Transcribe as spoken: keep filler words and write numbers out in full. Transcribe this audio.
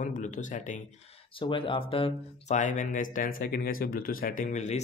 Bluetooth setting. So guys, after five and guys ten second guys, your Bluetooth setting will reset.